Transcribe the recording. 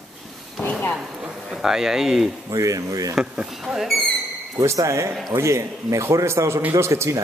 Venga. Ahí, ahí. Muy bien, muy bien. Joder. Cuesta, ¿eh? Oye, mejor Estados Unidos que China.